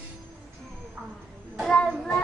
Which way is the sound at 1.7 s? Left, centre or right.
Centre.